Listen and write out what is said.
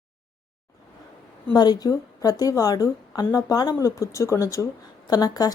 మరియు ప్రతివాడు అన్నపానములు పుచ్చుకొనుచు తన.